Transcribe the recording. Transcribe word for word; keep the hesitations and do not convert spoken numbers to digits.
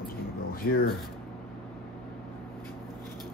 I'm gonna go here.